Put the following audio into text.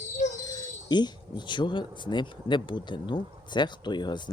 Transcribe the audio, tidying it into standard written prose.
І нічого з ним не буде. Ну, це хто його знає.